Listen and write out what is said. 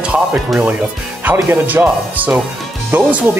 Topic really of how to get a job. So those will be